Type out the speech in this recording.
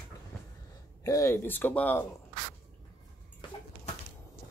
Hey, disco ball.